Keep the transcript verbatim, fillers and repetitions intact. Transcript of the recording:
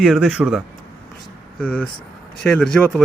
Diğeri de şurada. Ee, şeyleri, cıvataları.